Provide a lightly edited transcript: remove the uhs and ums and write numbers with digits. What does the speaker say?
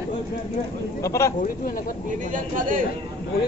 ভৰিটো এনেকুৱা।